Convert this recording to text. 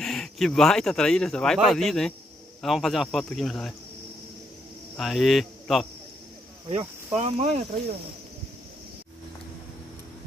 Que baita traíra, você vai pra vida, hein? Vamos fazer uma foto aqui, Marcelo. Aí, top. Aí, ó, tamanho a traíra, mano.